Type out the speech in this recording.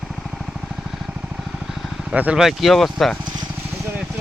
রাসেল ভাই, কি অবস্থা?